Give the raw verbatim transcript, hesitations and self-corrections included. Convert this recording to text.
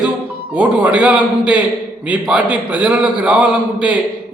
Vote అడగాలనుకుంటే, మీ party ప్రజలలోకి రావాలనుకుంటే.